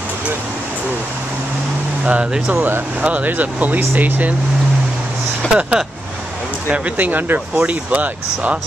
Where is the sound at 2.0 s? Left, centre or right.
Right.